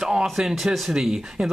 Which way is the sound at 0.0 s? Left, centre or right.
Centre.